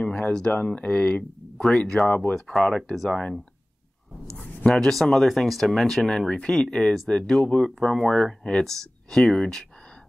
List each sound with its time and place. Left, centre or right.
0.0 s a sound: centre
0.5 s speech: left
1.6 s speech: centre
2.0 s speech: left
2.3 s speech: centre
4.7 s speech: centre
9.2 s speech: centre